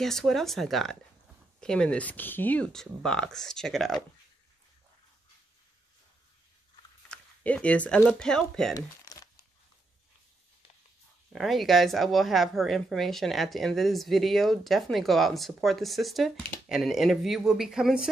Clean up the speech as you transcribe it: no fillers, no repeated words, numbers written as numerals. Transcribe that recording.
Guess what else I got? Came in this cute box. Check it out. It is a lapel pin. All right, you guys, I will have her information at the end of this video. Definitely go out and support the sister, and an interview will be coming soon.